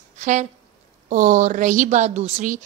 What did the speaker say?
खैर, और रही बात दूसरी।